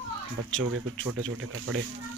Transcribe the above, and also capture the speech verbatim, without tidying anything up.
बच्चों के कुछ छोटे छोटे कपड़े।